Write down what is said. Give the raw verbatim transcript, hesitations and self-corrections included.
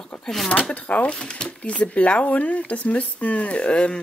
Auch gar keine Marke drauf. Diese blauen, das müssten ähm,